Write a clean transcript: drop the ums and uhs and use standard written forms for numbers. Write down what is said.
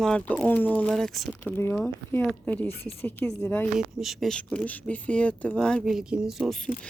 Bunlar da onlu olarak satılıyor. Fiyatları ise 8 lira 75 kuruş bir fiyatı var. Bilginiz olsun.